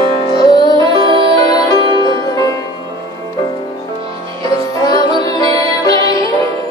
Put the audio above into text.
Oh, if I will never hear.